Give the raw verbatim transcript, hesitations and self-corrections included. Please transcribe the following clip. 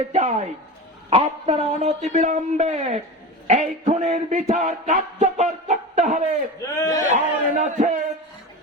চাই আপনারা অনতিবিলম্বে এই খুনের বিচার কার্যকর করতে হবে, আর নচেত।